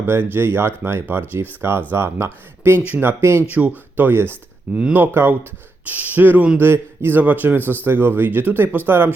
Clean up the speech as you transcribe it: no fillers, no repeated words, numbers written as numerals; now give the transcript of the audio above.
Będzie jak najbardziej wskazana. 5 na 5 to jest knockout, 3 rundy i zobaczymy, co z tego wyjdzie. Tutaj postaram